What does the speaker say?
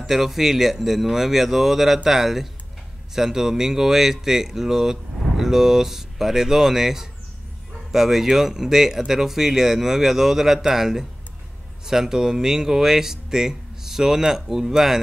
Halterofilia de 9 a 2 de la tarde. Santo Domingo Este, Los Paredones, pabellón de halterofilia de 9 a 2 de la tarde. Santo Domingo Este, zona urbana.